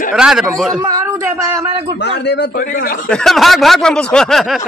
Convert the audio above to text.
राह दे पंपू। मारू दे भाई हमारे गुट्टा। मार दे। भाग भाग पंपू।